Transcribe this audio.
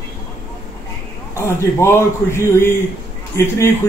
हाँ जी, बहुत खुशी हुई, इतनी।